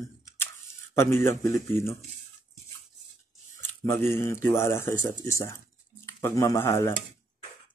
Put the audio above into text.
Pamilyang Pilipino. Maging tiwala sa isa't isa. Pagmamahalan.